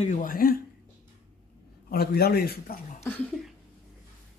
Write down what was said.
Qué guay, ¿eh? Ahora cuidarlo y disfrutarlo.